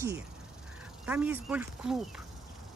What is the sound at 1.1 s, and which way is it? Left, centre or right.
Speech, centre.